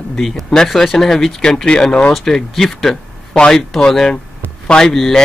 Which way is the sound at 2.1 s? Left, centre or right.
Centre.